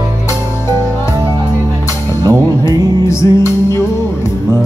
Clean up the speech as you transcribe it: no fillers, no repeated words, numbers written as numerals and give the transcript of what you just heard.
I know he's in your mind.